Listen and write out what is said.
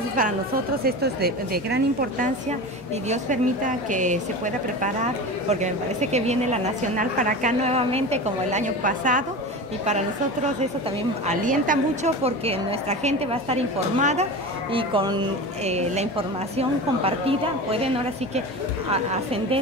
Para nosotros esto es de gran importancia y Dios permita que se pueda preparar, porque me parece que viene la nacional para acá nuevamente como el año pasado, y para nosotros eso también alienta mucho porque nuestra gente va a estar informada y con la información compartida pueden ahora sí que ascender.